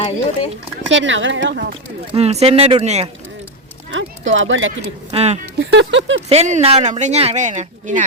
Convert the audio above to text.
เช่นเอาก็ได้ดอกเฮา เซ็นได้ดุนเนี่ย เอ้า ตัวเบิดแล้วกินนี่ เซ็นเราน่ะบ่ได้ยากได้นะ ปีหน้า